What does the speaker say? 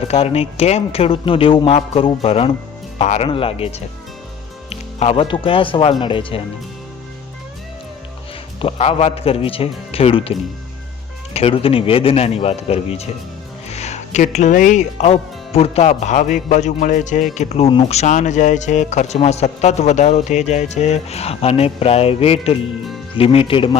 સરકારને કેમ ખેડૂતનું દેવું માફ કરવું ભારણ લાગે છે? આવા તો કયા સવાલ નડે છે એને? તો આ વાત કરવી છે ખેડૂતની વેદનાની વાત કરવી છે. કેટલાય અપૂરતા ભાવ એક બાજુ મળે છે, કેટલું નુકસાન જાય છે, ખર્ચમાં સતત વધારો થઈ જાય છે અને પ્રાઇવેટ લિમિટેડમાં.